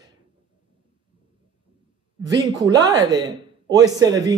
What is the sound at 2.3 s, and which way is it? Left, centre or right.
A man's voice, centre.